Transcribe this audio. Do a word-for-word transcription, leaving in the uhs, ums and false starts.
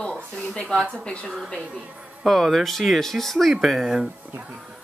So we can take lots of pictures of the baby. Oh, there she is. She's sleeping.